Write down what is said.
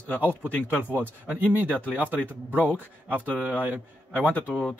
outputting 12 volts. And immediately after it broke, after I wanted to